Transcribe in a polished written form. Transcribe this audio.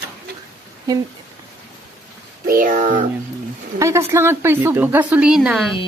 Ganyan. Ay, kas lang agpaiso gasolina.